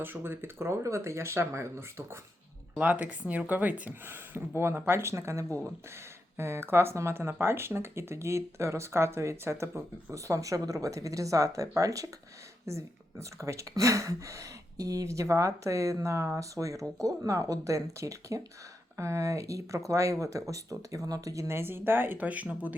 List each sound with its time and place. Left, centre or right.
0.0 s speech: right
2.7 s speech: centre